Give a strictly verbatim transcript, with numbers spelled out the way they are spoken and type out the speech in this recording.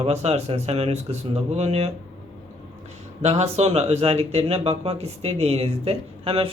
Basarsanız hemen üst kısımda bulunuyor. Daha sonra özelliklerine bakmak istediğinizde hemen.